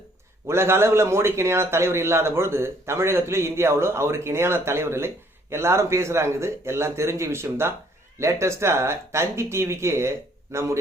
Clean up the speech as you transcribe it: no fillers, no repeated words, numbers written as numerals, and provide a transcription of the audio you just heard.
உலக அளவில் மோடிக்கு இணையான தலைவர் இல்லாத பொழுது தமிழகத்திலும் இந்தியாவிலும் அவருக்கு இணையான தலைவர் இல்லை. எல்லாரும் பேசுகிறாங்க, இது எல்லாம் தெரிஞ்ச விஷயம்தான். லேட்டஸ்ட்டாக தந்தி டிவிக்கு நம்முடைய